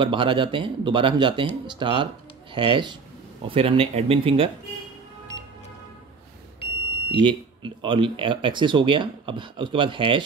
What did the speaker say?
बाहर आ जाते हैं, दोबारा हम जाते हैं स्टार हैश और फिर हमने एडमिन फिंगर, ये और एक्सेस हो गया। अब उसके बाद हैश।